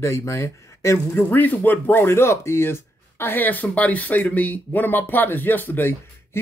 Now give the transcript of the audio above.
Man. And the reason what brought it up is I had somebody say to me, one of my partners yesterday, he